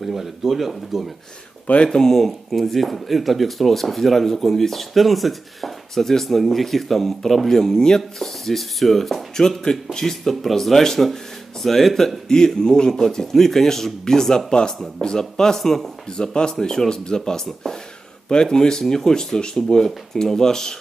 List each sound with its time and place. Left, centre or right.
0.0 s speech: centre
1.9 s speech: centre
8.0 s speech: centre
12.3 s a man's voice: centre
16.1 s speech: left